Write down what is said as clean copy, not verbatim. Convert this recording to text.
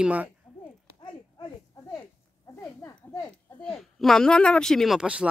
Мам, ну она вообще мимо пошла.